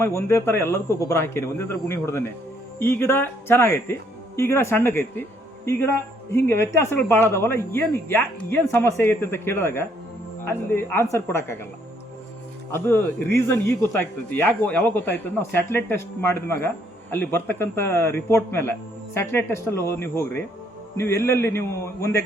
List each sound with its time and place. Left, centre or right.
0.0 s speech: centre
12.7 s speech: centre